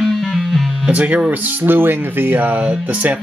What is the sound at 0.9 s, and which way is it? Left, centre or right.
Music, right.